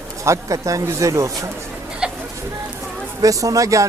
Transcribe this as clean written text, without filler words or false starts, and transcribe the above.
Hakikaten güzel olsun. Ve sona gel.